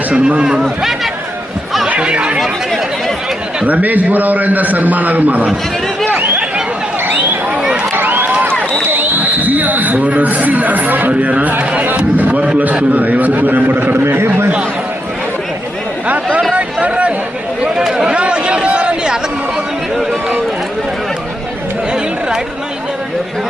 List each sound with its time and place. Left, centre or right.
0.1 s a man's voice: right
0.6 s speech: centre
2.0 s chatter: right
3.7 s a man's voice: right
6.1 s a sound: right
7.9 s run: right
9.0 s a sound: right
11.2 s a man's voice: right
16.0 s a sound: right
17.9 s chatter: centre
18.2 s a sound: right
20.0 s run: centre